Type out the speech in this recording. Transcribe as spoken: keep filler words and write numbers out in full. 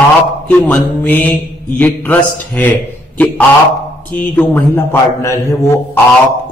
आपके मन में ये ट्रस्ट है कि आपकी जो महिला पार्टनर है वो आप।